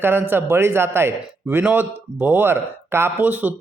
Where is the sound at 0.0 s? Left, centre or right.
Right.